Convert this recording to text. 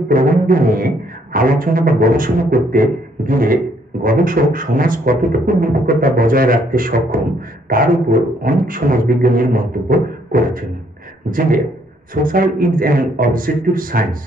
প্রবন্ধ নিয়ে আলোচনা বা গবেষণা করতে গিয়ে গবেষক সমাজ কতটুকু নিরপেক্ষতা বজায় রাখতে সক্ষম, তার উপর অনেক সমাজবিজ্ঞানীর মন্তব্য করেছেন যে social is an objective science.